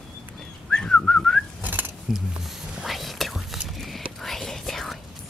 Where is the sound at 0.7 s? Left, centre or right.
Centre.